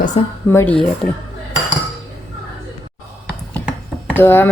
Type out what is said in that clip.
પાછા મળીએ આપણે. તો આ.